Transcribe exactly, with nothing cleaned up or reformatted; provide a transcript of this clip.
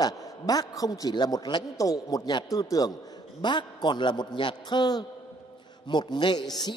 Bác không chỉ là một lãnh tụ, một nhà tư tưởng, bác còn là một nhà thơ, một nghệ sĩ.